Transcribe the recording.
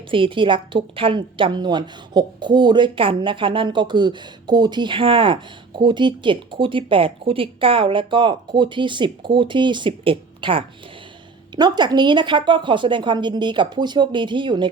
FC ที่รักทุกท่านจำนวน 6 คู่ด้วยกันนะคะ นั่นก็คือคู่ที่ 5 คู่ที่ 7 คู่ที่ 8 คู่ที่ 9 และก็คู่ที่ 10 คู่ที่ 11 ค่ะ นอกจากนี้นะคะก็ขอแสดงความยินดีกับผู้โชคดีที่อยู่ใน